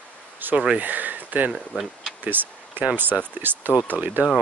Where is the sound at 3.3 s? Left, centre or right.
Right.